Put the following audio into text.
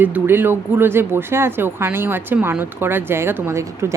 দূরে লোকগুলো যে বসে আছে ওখানেই হচ্ছে মানত করার জায়গা, তোমাদেরকে একটু।